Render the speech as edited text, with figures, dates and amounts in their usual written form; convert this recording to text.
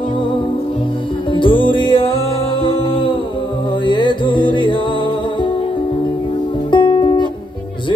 दूरियां ये दूरियां।